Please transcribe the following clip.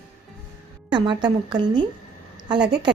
టమాటా ముక్కల్ని అలాగే.